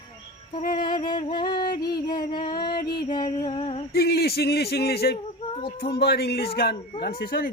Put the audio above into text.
English English English, এই প্রথমবার English গান। গান শেষ হয়নি।